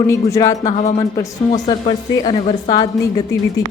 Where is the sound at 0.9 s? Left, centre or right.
Centre.